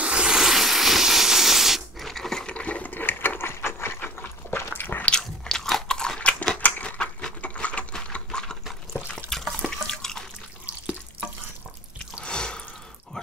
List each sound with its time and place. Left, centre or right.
0.0 s a sound: centre
2.0 s coin: centre
2.5 s ratchet: left
4.0 s dog: left
4.6 s a sound: left
5.0 s biting: centre
6.2 s a sound: centre
6.6 s crushing: left
7.4 s sewing machine: left
9.3 s water: centre
9.7 s drip: centre
12.3 s drip: centre